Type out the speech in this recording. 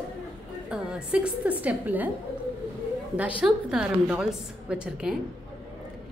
Sixth ஸ்டெப்பில் Dasavatharam dolls வச்சுருக்கேன்.